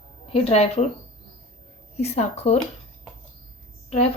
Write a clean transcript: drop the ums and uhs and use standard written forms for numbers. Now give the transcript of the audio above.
हे ड्रायफ्रूट, ही साखर, ड्राय.